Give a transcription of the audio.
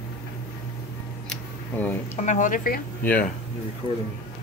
All right. I'm gonna hold it for you? Yeah, you're recording me.